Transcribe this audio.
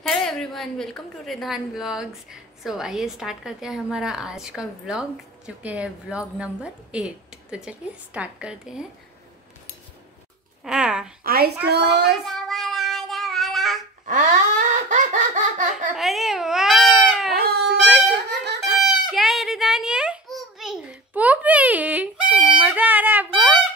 Hello everyone, welcome to Ridhaan vlogs. So आइए start करते हैं हमारा आज का व्लॉग, जो कि है व्लॉग नंबर 8। तो चलिए स्टार्ट करते हैं। हाँ, आईज क्लोज। अरे वाह, क्या है रिधान ये? पूपी। मजा आ रहा है आपको?